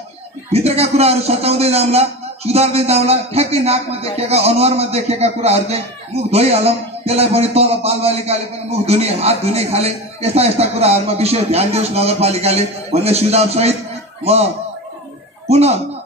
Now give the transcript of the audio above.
भित्रका कुराहरू सच्याउँदै जाउँला, सुधार्दै जाउँला। ठ्याक्कै नाकमा देखिएका, अनुहारमा देखिएका कुराहरू चाहिँ मुख धोइहालौँ, त्यसलाई पनि तल बालबालिकाले पनि मुख धुने, हात धुने खाले यस्ता यस्ता कुराहरूमा विशेष ध्यान दियोस् नगरपालिकाले भन्ने सुझावसहित म पुनः।